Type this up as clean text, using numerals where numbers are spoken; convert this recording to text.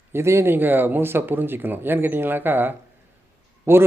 இதையும் நீங்கள் முழுசாக புரிஞ்சிக்கணும். ஏன்னு கேட்டிங்கனாக்கா, ஒரு